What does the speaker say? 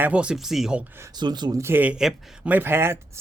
พวก 14600KF ไม่แพ้